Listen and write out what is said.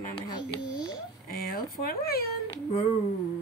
Mama help you. L for lion.